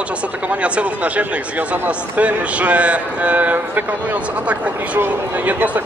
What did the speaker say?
Podczas atakowania celów naziemnych związana z tym, że wykonując atak w pobliżu jednostek